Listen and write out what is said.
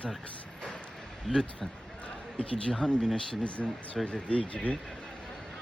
Kısa. Lütfen. İki cihan güneşinizin söylediği gibi.